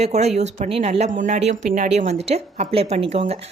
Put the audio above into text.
கூட யூஸ் பண்ணி நல்லா முன்னாடியும் பின்னாடியும் வந்துட்டு அப்ளை பண்ணிக்கோங்க.